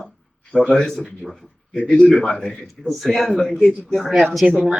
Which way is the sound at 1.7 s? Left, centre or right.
Centre.